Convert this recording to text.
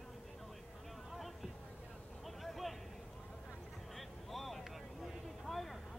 You need to be tighter.